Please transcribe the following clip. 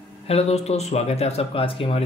Hello दोस्तों, स्वागत है आप सबका आज की हमारी।